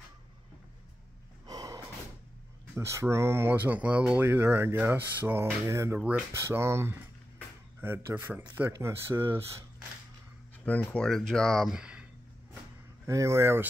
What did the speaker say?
This room wasn't level either, I guess, so you had to rip some at different thicknesses. It's been quite a job. Anyway, I was